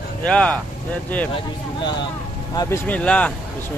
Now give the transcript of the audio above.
Ya, ya, Jim. Bismillah. Bismillah. Bismillah.